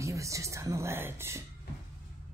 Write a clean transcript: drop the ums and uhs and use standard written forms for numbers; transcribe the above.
He was just on the ledge.